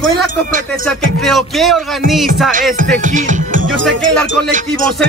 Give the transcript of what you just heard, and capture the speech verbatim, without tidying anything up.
En la competencia que creo que organiza este hit. Yo sé que el colectivo se